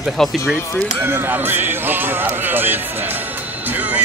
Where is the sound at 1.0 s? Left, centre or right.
Right.